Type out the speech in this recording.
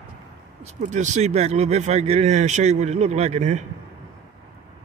Let's put this seat back a little bit if I can get in here and show you what it looked like in here.